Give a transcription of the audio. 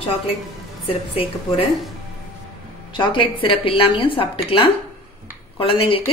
Chocolate syrup சேர்க்க போகிறேன். Chocolate syrup இல்லாமையும் சாப்பிட்டுக்கலாம். குழந்தைங்களுக்கு.